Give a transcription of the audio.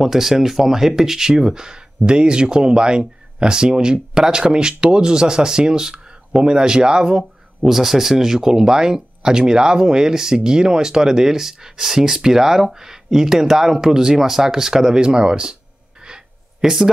Acontecendo de forma repetitiva desde Columbine, assim, onde praticamente todos os assassinos homenageavam os assassinos de Columbine, admiravam eles, seguiram a história deles, se inspiraram e tentaram produzir massacres cada vez maiores. Esses